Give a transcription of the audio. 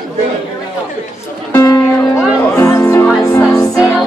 There once was a